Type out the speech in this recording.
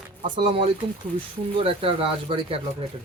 আসসালামু আলাইকুম। খুবই সুন্দর একটা রাজবাড়ি ক্যাটালগের একটা।